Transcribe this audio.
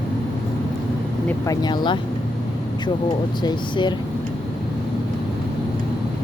Не поняла, чого оцей сир.